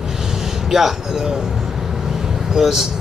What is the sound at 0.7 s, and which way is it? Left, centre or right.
Speech, centre.